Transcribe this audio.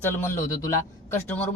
चल म्हणलं होतं तुला कस्टमर.